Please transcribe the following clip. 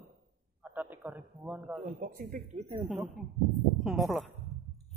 Ada 3 ribuan kali. Unboxing pik duitnya unboxing. Mau lah.